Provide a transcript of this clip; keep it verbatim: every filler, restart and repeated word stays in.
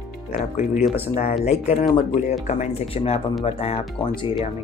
अगर आपको ये वीडियो पसंद आया लाइक करना मत भूलिएगा। कमेंट सेक्शन में आप हमें बताएं आप कौन से एरिया में।